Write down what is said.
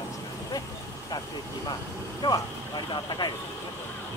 なので、比較的まあ今日は割と暖かいですね。